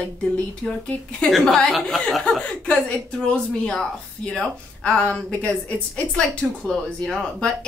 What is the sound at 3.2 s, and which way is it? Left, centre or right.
A woman's voice, centre.